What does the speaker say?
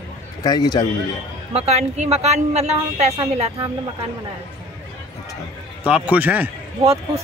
काहे की चाबी मिली है? मकान की। मकान मतलब हमें पैसा मिला था, हमने मकान बनाया था। अच्छा, तो आप खुश हैं? बहुत खुश।